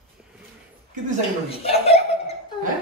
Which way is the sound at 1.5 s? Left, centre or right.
Left.